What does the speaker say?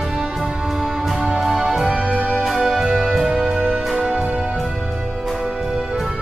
(no speech)